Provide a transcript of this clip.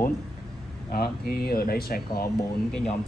Đó, thì ở đây sẽ có bốn cái nhóm.